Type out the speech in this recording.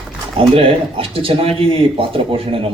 ಅಂದರೆ ಅಷ್ಟು ಚೆನ್ನಾಗಿ ಪಾತ್ರ ಪೋಷಣೆ.